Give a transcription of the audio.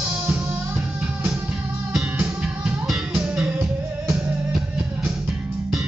(no speech)